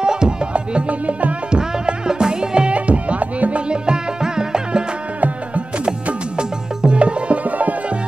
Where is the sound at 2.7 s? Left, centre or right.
Right.